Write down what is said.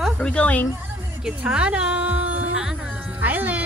Where are we going? Gitano Island.